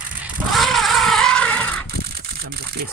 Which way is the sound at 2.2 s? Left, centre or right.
Right.